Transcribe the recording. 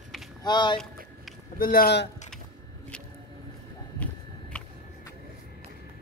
Hi Abdullah.